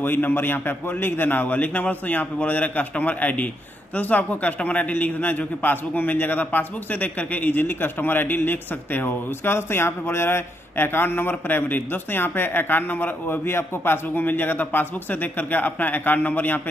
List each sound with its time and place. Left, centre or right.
0.0 s a man's voice: left